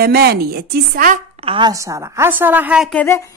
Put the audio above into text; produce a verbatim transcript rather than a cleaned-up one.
ثمانية، تسعة، عشرة، عشرة هكذا.